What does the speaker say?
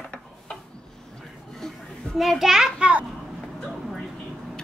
Now Dad, help.